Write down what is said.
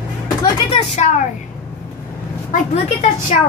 Look at the shower. Like, look at that shower.